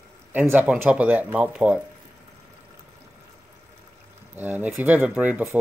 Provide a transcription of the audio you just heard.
Ends up on top of that malt pipe. And if you've ever brewed before,